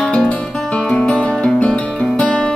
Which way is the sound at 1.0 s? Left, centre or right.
Left.